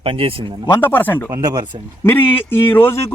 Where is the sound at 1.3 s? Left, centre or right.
Right.